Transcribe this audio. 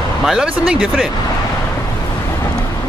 My love is something different.